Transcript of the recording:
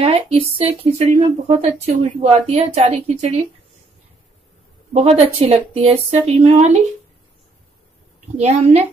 है। इससे खिचड़ी में बहुत अच्छी खुशबू आती है, अचारी खिचड़ी बहुत अच्छी लगती है इससे कीमे वाली। ये हमने।